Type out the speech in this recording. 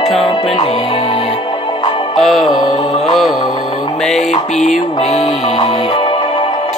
Company. Oh, maybe we.